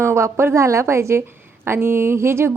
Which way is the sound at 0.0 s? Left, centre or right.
Right.